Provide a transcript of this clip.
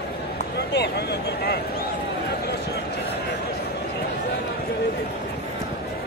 نروح أنا معاك.